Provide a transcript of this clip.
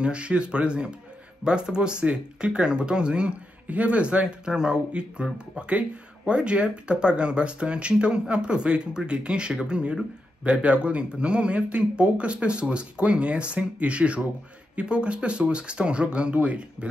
X, por exemplo. Basta você clicar no botãozinho e revezar entre normal e turbo, ok? O IDApp está pagando bastante, então aproveitem, porque quem chega primeiro bebe água limpa. No momento tem poucas pessoas que conhecem este jogo e poucas pessoas que estão jogando ele, beleza?